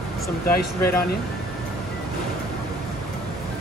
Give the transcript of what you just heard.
Some diced red onion.